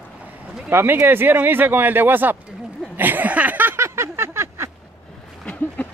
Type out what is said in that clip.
Para mí que decidieron irse con el de WhatsApp.